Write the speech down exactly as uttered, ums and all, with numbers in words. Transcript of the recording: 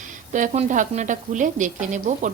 তো এখন ঢাকনাটা খুলে দেখে নেব।